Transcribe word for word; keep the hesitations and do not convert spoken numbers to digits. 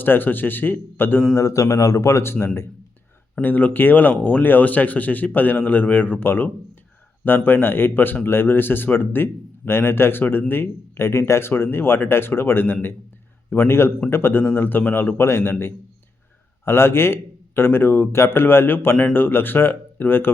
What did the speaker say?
Tax వచ్చేసి పద్దెనిమిది వందల తొంభై నాలుగు రూపాయలు వచ్చిందండి. అండ్ ఇందులో కేవలం only house tax వచ్చేసి పదిహేను వందల ఇరవై ఏడు రూపాయలు. దానిపైన eight percent library cess పడుద్ది, డ్రైనేజ్ ట్యాక్స్ పడింది, లైటింగ్ ట్యాక్స్ పడింది, వాటర్ ట్యాక్స్ కూడా పడిందండి. ఇవన్నీ కలుపుకుంటే పద్దెనిమిది వందల తొంభై నాలుగు రూపాయలు అయిందండి. అలాగే ఇక్కడ మీరు క్యాపిటల్ వాల్యూ పన్నెండు లక్షల ఇరవై ఒక్క.